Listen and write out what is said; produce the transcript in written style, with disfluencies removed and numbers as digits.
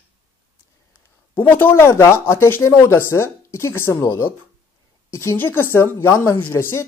Bu motorlarda ateşleme odası iki kısımlı olup ikinci kısım yanma hücresi.